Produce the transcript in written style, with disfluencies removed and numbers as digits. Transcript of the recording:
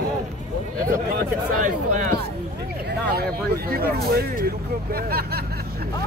That's a pocket-sized flask. Nah, man, breathe. Give it away. It'll come back.